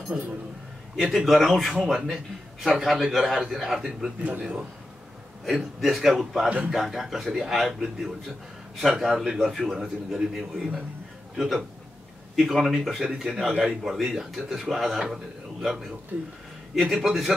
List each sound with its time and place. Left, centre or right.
0.9 s speech: centre
4.4 s speech: centre
5.8 s speech: centre
16.1 s speech: right
16.7 s speech: centre